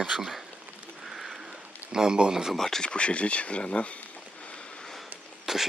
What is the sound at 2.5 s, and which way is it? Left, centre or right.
Speech, centre.